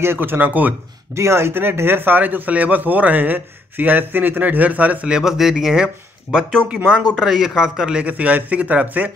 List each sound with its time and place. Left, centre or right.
0.0 s speech: right
1.1 s speech: right
5.1 s a man's voice: centre
7.0 s a man's voice: centre
8.1 s speech: right